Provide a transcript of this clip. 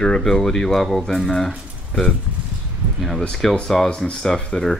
Durability level than the Skilsaws and stuff that are